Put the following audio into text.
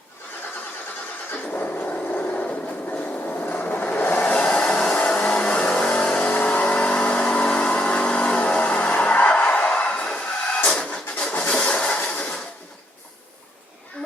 (no speech)